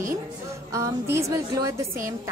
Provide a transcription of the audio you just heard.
These will glow at the same time.